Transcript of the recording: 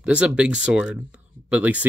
This is a big sword, but like, see,